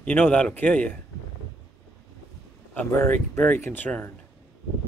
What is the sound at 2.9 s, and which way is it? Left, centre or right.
Speech, left.